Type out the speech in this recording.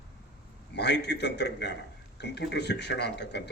ಮಾಹಿತಿ ತಂತ್ರಜ್ಞಾನ, ಕಂಪ್ಯೂಟರ್ ಶಿಕ್ಷಣ ಅಂತಕ್ಕಂಥದ್ದು.